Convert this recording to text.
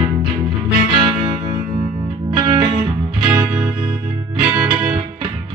(no speech)